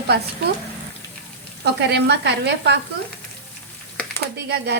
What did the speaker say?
పసుపు, ఒక రెమ్మ కరివేపాకు, కొద్దిగా.